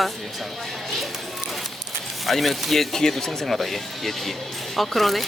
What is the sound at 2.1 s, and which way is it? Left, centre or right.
Speech, centre.